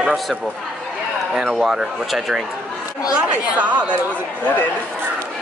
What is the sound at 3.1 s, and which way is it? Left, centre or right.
Speech, right.